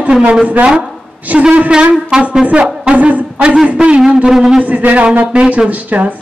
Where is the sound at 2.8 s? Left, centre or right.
Right.